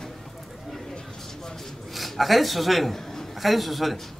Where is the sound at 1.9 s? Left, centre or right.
Centre.